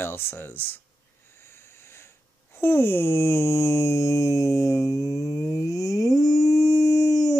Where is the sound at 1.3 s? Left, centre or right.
Left.